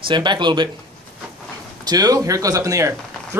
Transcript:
Stand back a little bit. 2, here it goes up in the air.